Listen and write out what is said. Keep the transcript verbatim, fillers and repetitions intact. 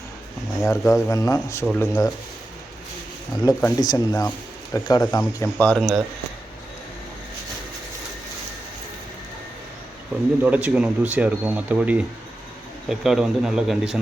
நம்ம யாருக்காவது வேணுன்னா சொல்லுங்கள். நல்ல கண்டிஷன் தான். ரெக்கார்டை காமிக்கேன் பாருங்கள். கொஞ்சம் தொடச்சிக்கணும், தூசியாக இருக்கும். மற்றபடி ரெக்கார்டு வந்து நல்ல கண்டிஷன்.